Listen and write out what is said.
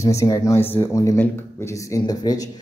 Missing right now is the only milk, which is in the fridge.